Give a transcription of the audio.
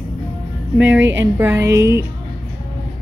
Mary and Bray.